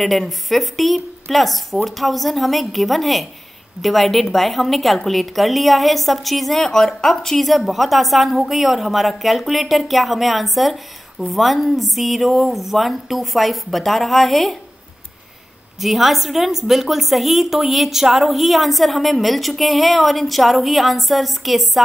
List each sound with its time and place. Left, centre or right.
0.0 s a woman's voice: centre
15.8 s a woman's voice: centre